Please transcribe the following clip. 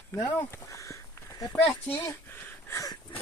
Não, é pertinho.